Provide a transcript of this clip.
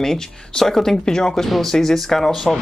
Só que eu tenho que pedir uma coisa pra vocês, esse canal só